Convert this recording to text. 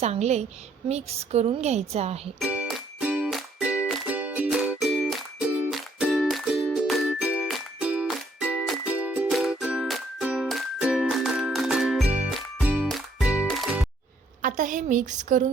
चांगले मिक्स करून घ्यायचं आहे. आता हे मिक्स करून.